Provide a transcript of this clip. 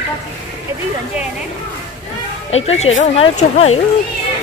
Cái chuyện đó thấy cho hơi.